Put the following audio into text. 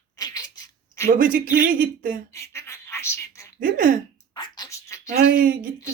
Evet. Babacık köye gitti. Değil mi? Ay gitti.